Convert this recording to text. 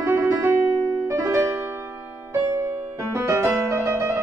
(no speech)